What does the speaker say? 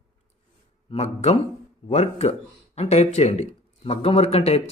మగ్గం వర్క్ అని టైప్ చేయండి. మగ్గం వర్క్ అని టైప్.